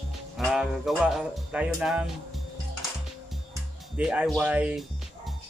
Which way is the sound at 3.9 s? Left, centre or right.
Centre.